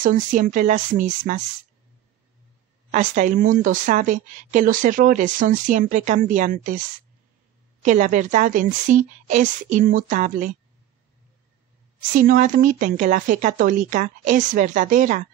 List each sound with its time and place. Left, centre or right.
0.0 s a woman's voice: right
2.9 s a woman's voice: right
7.8 s a woman's voice: right
12.2 s a woman's voice: right